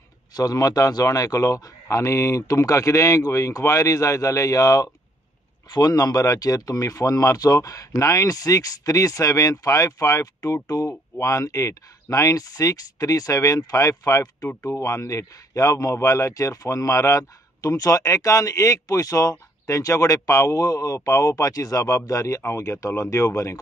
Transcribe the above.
सजमता जण एकलो. आनी तुमकां कितेंय इन्क्वायरी जाय जाल्यार ह्या फोन नंबराचेर तुमी फोन मारचो, 9637552218, 9637552218 ह्या मोबायलाचेर फोन मारात. तुमचो एकान एक पयसो तेंच्या कडेन पावोवपाची जबाबदारी हांव घेतलो. देव बरें करूं.